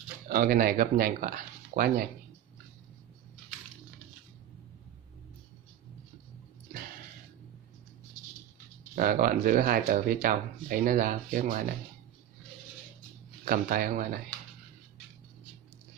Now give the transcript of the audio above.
Cái này gấp nhanh quá, quá nhanh. Các bạn giữ hai tờ phía trong, lấy nó ra phía ngoài này, cầm tay ở ngoài này.